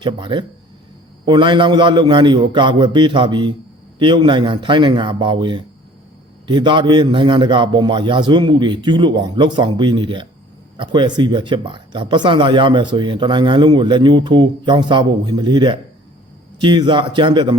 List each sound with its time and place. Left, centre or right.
0.0 s speech: centre